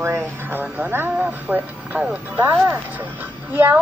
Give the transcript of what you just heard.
Fue abandonada, fue adoptada y ahora.